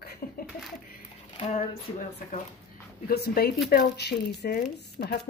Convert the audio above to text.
Let's see what else I got. We've got some Babybel cheeses. My husband